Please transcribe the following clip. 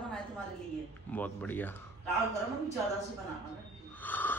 बनाए तुम्हारे लिए। बहुत बढ़िया। राहुल करो मम्मी ज्यादा से बनाना।